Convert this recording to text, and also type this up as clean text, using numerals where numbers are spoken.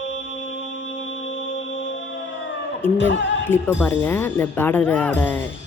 இந்த கிளிப்பை பாருங்கள், இந்த பார்டரோட.